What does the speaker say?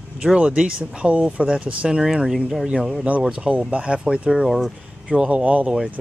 Drill a decent hole for that to center in, or you can, you know, in other words, a hole about halfway through, or drill a hole all the way through.